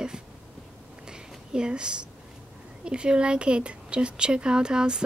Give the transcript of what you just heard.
Yes, if you like it, just check out our